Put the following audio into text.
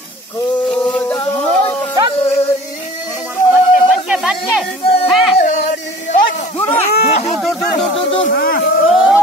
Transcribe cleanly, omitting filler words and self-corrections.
बच के, बच के। हाँ। दूर, दूर, दूर, दूर, दूर।